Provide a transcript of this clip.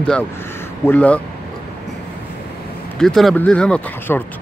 قوي. ولا جيت أنا بالليل هنا اتحشرت.